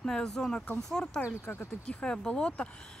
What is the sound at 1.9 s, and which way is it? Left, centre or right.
Speech, left.